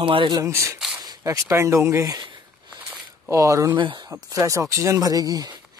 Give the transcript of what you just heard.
हमारे lungs expand होंगे और उनमें फ्रेश ऑक्सीजन भरेगी।